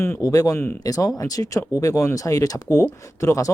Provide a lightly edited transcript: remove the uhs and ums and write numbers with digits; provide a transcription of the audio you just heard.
500원에서 한 7,500원 사이를 잡고 들어가서.